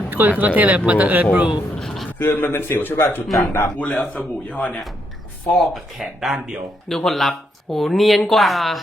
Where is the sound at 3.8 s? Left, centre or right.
Centre.